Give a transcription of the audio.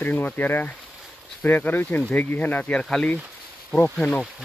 અત્યારે સ્પ્રે કર્યું છે ને ભેગી છે ને અત્યારે ખાલી પ્રોફેનો.